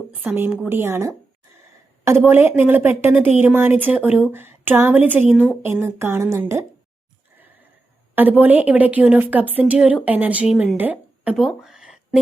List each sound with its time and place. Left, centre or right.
0.1 s a woman's voice: right
5.6 s a woman's voice: right
8.1 s a woman's voice: right
11.3 s a sound: centre